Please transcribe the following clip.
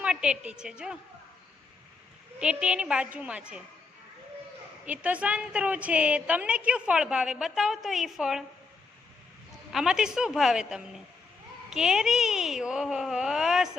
ટેટી છે, જો ટેટી એની બાજુમાં છે. એ તો સંતરું છે. તમને કયું ફળ ભાવે બતાવો તો એ ફળ. આમાંથી શું ભાવે તમને? કેરી. ઓહો.